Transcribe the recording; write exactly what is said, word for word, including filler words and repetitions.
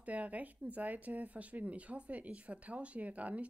Auf der rechten Seite verschwinden. Ich hoffe, ich vertausche hier gerade nicht.